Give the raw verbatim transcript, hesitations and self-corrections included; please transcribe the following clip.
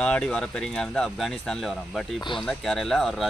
முன்னாடி வர பெரியங்க வந்து ஆப்கானிஸ்தான்ல வரோம். பட் இப்போ வந்தால் கேரளா. ஒரு.